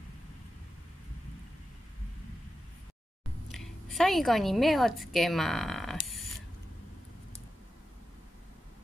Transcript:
最後に目をつけます。